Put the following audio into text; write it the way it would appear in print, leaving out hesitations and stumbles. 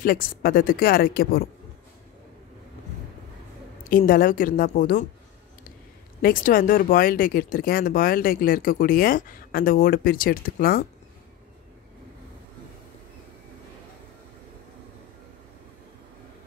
Flex பதத்துக்கு அரைக்க போகிறோம். இந்த அளவுக்கு இருந்தால் போதும். நெக்ஸ்ட் வந்து ஒரு பாயில்டு எக் எடுத்திருக்கேன். அந்த பாயில்டு எக்கில் இருக்கக்கூடிய அந்த ஓடை பிரித்து எடுத்துக்கலாம்.